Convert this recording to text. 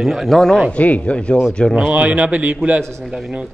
No, sí, yo no. No hay una película de 60 minutos.